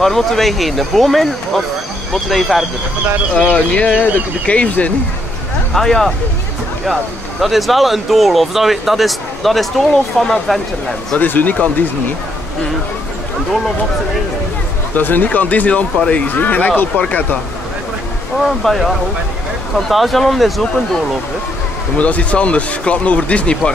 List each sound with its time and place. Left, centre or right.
0.0 s speech: centre
3.4 s speech: left
5.7 s speech: centre
11.1 s speech: left
15.0 s speech: left
18.6 s speech: centre
21.9 s speech: left